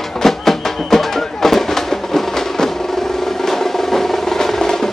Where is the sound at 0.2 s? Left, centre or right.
Centre.